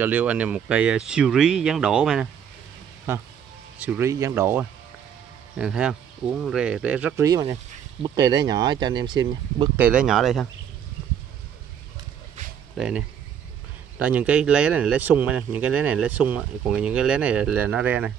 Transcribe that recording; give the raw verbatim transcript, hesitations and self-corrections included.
Giao lưu anh em một cây siêu rí dáng đổ này nè ha, siêu rí dáng đổ này, thấy không, uống rê rê rất rí mà nha. Bứt cây lá nhỏ cho anh em xem nha, bứt cây lá nhỏ đây ha, đây nè. Đó, những cái lá này lá sung này, những cái lá này lá sung, còn những cái lá này là nó re này.